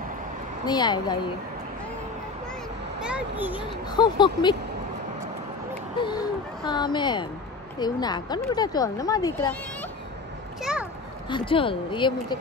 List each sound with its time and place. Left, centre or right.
0.7 s speech: centre
3.0 s a child's voice: centre
3.5 s speech: centre
5.9 s speech: centre
10.6 s a sound: centre
11.2 s speech: centre